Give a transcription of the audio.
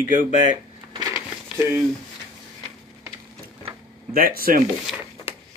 You go back to that symbol.